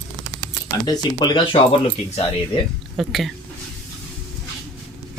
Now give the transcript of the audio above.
అంటే సింపుల్ గా sober looking sorry ఇది. ఓకే.